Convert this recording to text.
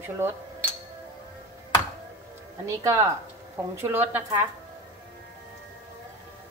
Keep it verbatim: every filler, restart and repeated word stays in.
ชูรส อันนี้ก็ผงชูรสนะคะ